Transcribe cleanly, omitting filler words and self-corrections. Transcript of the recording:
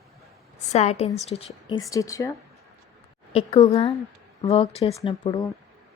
Satin stitch. ఈ stitch ఎక్కువగా work చేసినప్పుడు.